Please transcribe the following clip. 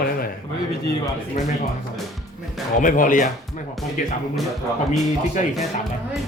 ได้ไหม ไม่มีพีจีดีกว่า ไม่พอ อ๋อไม่พอเลีย ไม่พอผมเกรดสามผมมีเยอะผมมี trigger อีกแค่สามใบ